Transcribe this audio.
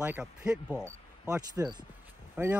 Like a pit bull. Watch this. Right now.